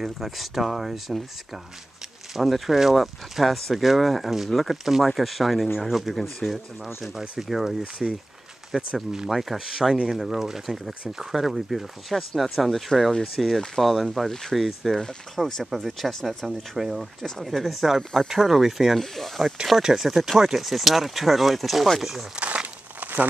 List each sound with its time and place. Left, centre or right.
0.0 s speech: centre
2.3 s speech: centre
22.3 s crumpling: right